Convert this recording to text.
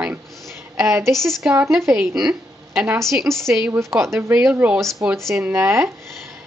This is Garden of Eden, and as you can see, we've got the real rosebuds in there.